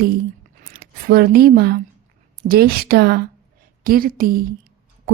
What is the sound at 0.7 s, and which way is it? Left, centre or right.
Speech, right.